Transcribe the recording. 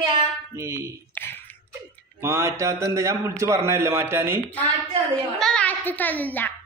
മാറ്റാത്ത എന്താ? ഞാൻ വിളിച്ച് പറഞ്ഞല്ലേ മാറ്റാന്. മാറ്റി തന്നില്ല.